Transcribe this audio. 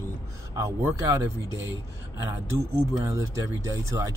I work out every day, and I do Uber and Lyft every day till I